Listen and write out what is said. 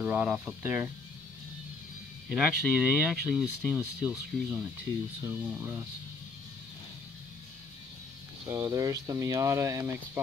The rod off up there. They actually use stainless steel screws on it too, so it won't rust. So there's the Miata MX-5.